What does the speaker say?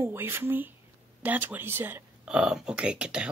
Away from me? That's what he said. Okay, get the hell.